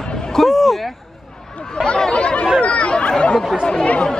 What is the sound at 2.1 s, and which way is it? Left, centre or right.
Chatter, left.